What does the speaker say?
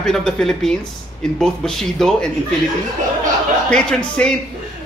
Champion of the Philippines in both Bushido and Infinity. Patron Saint.